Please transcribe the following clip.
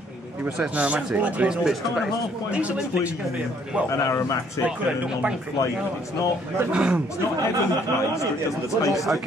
You would say it's an aromatic, but it's These Olympics are going to be an aromatic and a non-flavoured. It's not heavily placed, it doesn't taste.